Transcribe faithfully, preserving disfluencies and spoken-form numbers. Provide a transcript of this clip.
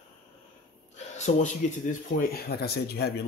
So once you get to this point, like I said, you have your